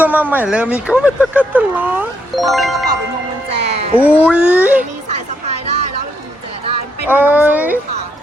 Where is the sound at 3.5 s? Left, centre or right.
Centre.